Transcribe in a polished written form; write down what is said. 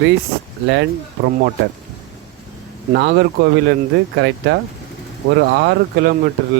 Greece land promoter. நாகர்கோவிலிருந்து கரெக்டாக ஒரு 6 கிலோமீட்டரில்.